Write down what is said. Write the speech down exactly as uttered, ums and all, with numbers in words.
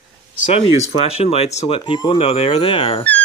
Some use flashing lights to let people know they are there.